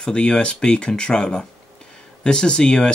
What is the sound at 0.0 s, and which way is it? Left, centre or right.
Speech, centre.